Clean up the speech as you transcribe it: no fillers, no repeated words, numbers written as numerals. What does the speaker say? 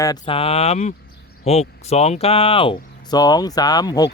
83629 236.